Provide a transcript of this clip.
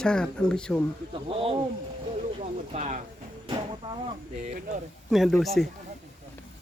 ชาติท่านผู้ชม เนี่ยดูสิ